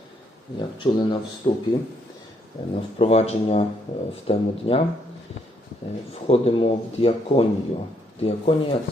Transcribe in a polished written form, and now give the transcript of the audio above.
Як чули на вступі, на впровадження в тему дня, входимо в діаконію. Діаконія.